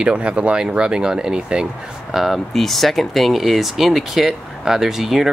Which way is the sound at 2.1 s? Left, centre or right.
Centre.